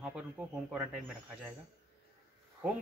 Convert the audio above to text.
वहाँ पर उनको होम क्वारंटाइन में रखा जाएगा। होम।